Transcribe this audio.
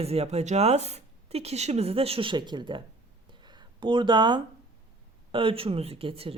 Yapacağız. Dikişimizi de şu şekilde. Buradan ölçümüzü getiriyoruz.